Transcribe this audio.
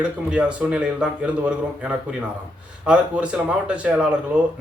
எடுக்க முடியாத சூழ்நிலையில் தான் இருந்து வருகிறோம் என கூறினாராம். அதற்கு ஒரு சில மாவட்ட செயலாளர்களோ